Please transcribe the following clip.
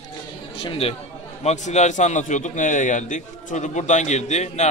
Şimdi maxillaris anlatıyorduk. Nereye geldik? Çocuk buradan girdi.